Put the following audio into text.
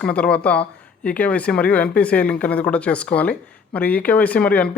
తర్వాత ఈకేవైసీ మరియు NPCI link అనేది కూడా చేసుకోవాలి. మరి ఈకేవైసీ మరియు